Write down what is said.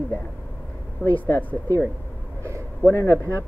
That. At least that's the theory. What ended up happening